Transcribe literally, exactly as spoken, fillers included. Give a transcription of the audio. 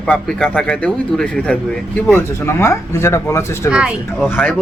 Puppy কাঁথা খাইতে ওই দূরে শুয়ে থাকবে। কি বলছো সোনামা? কিছু একটা বলার চেষ্টা করছে। ও হাই।